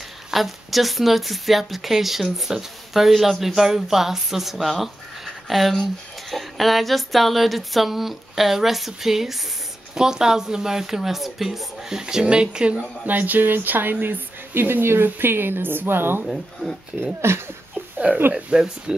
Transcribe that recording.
I've just noticed the applications. That's very lovely, very vast as well. And I just downloaded some recipes, 4,000 American recipes, Jamaican, Nigerian, Chinese, even European as well. Okay. All right, that's good.